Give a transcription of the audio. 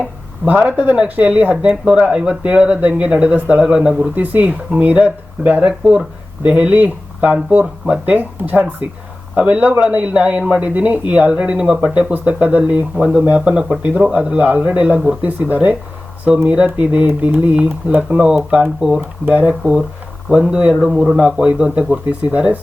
ಭಾರತದ ನಕ್ಷೆಯಲ್ಲಿ 1857ರ ದಂಗೆ ನಡೆದ ಸ್ಥಳಗಳನ್ನು ಗುರುತಿಸಿ. ಮೀರತ್, ಬ್ಯಾರಕ್ಪುರ್, ದೆಹಲಿ, ಕಾನ್ಪುರ್ ಮತ್ತು ಝಾನ್ಸಿ. ಅವೆಲ್ಲವುಗಳನ್ನು ಇಲ್ಲಿ ನಾ ಏನು ಮಾಡಿದ್ದೀನಿ, ಈ ಆಲ್ರೆಡಿ ನಿಮ್ಮ ಪಠ್ಯಪುಸ್ತಕದಲ್ಲಿ ಒಂದು ಮ್ಯಾಪನ್ನು ಕೊಟ್ಟಿದ್ರು, ಅದರಲ್ಲಿ ಆಲ್ರೆಡಿ ಎಲ್ಲ ಗುರುತಿಸಿದ್ದಾರೆ. ಸೊ ಮೀರತ್ ಇದೆ, ದಿಲ್ಲಿ, ಲಕ್ನೋ, ಕಾನ್ಪುರ್, ಬ್ಯಾರಕ್ಪುರ್, 1, 2, 3, 4, 5 ಅಂತ ಗುರುತಿಸಿದ್ದಾರೆ.